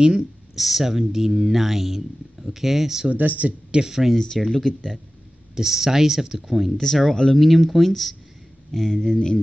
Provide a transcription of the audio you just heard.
79. Okay, so that's the difference there. Look at that, the size of the coin. These are all aluminum coins, and then in